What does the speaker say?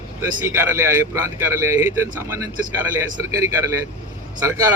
तहसील कार्यालय आहे, प्रांत कार्यालय आहे, हे जनसामान्यांचेच कार्यालय आहे, सरकारी कार्यालय आहे. सरकार.